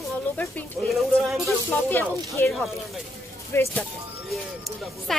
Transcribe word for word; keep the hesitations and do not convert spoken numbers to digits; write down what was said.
All over print পেয়ে যাচ্ছেন, খুবই ফ্লপি এবং ঘের হবে ড্রেসটাতে।